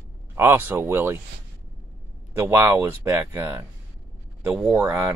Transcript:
Also, Willie, the WoW is back on. The war on.